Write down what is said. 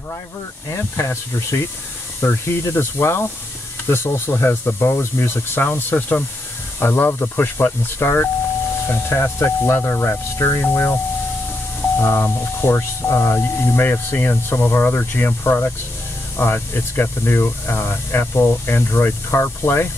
Driver and passenger seat. They're heated as well. This also has the Bose music sound system. I love the push button start. Fantastic leather wrapped steering wheel. Of course, you may have seen in some of our other GM products, it's got the new Apple Android CarPlay.